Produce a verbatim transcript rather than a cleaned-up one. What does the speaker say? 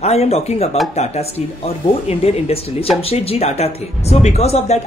I am talking about Tata Steel और वो Indian industrialist Jamshedji Tata थे। So because of that.